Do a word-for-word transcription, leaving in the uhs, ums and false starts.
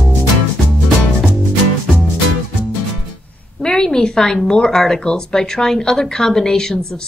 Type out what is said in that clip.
Mary may find more articles by trying other combinations of